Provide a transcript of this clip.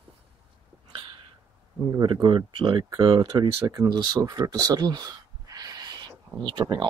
Give it a good 30 seconds or so for it to settle. It's dripping out.